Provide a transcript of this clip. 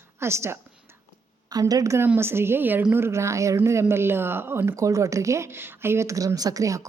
ಅಷ್ಟೆ. 100 gram ಮೊಸರಿಗೆ 200 ml ಒಂದು cold ವಾಟ್ರಿಗೆ 50 gram ಸಕ್ಕರೆ.